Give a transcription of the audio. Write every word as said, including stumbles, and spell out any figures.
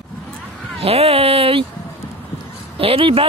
Hey! Anybody?